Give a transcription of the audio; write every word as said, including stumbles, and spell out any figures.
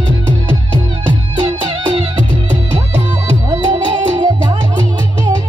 ઢોલને જ જાની કે.